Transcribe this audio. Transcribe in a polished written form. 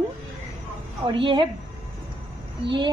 और ये